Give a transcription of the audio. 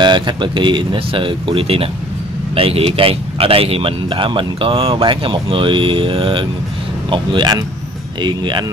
Kaspersky Internet Security nè. Đây thì cây ở đây thì mình có bán cho một người anh, thì người anh.